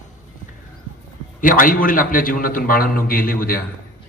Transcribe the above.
हे आई वडील आपल्या जीवनातून बाळांनो गेले उद्या.